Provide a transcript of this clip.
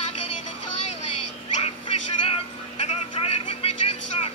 It in the toilet. Well, fish it out, and I'll dry it with me gym sock.